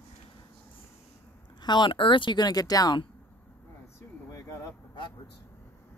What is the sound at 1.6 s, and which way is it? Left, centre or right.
Speech, left.